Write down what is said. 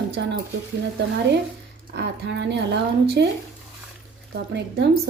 ચમચાના ઉપયોગથી તમારે આ અથાણાને હલાવવાનું છે. તો આપણે એકદમ.